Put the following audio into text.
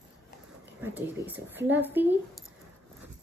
My baby's so fluffy.